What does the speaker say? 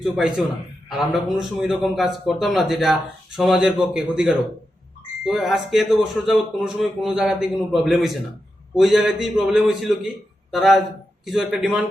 কিছু পাইছেও না। আর আমরা কোনো সময় এরকম কাজ করতাম না যেটা সমাজের পক্ষে ক্ষতিকারক। তো আজকে এত বছর যাবৎ কোনো সময় কোনো জায়গাতেই কোনো প্রবলেম হয়েছে না। ওই জায়গাতেই প্রবলেম হয়েছিল কি, তারা কিছু একটা ডিমান্ড।